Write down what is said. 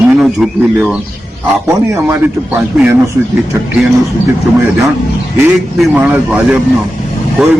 જમીનો ઝૂંટવી લેવાનું આપો નહીં. અમારી તો પાંચમી અનુસૂચિ, છઠ્ઠી અનુસૂચિ, તમે અજાણ એક બી માણસ ભાજપનો કોઈ.